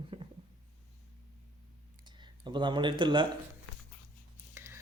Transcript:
അപ്പോൾ നമ്മുടെ അടുത്തുള്ള